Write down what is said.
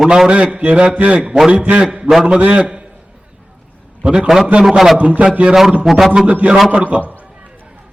तोंडावर एक, चेहऱ्यात एक, बॉडीत एक, ब्लडमध्ये एक. पण हे कळत नाही लोकाला. तुमच्या चेहऱ्यावर, पोटातलं तुमच्या चेहऱ्यावर कळतं.